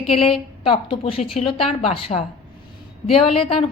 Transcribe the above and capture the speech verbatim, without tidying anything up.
সেকেলে তক্তপোষে ছিল তাঁর বাসা। দেওয়ালে তাঁর।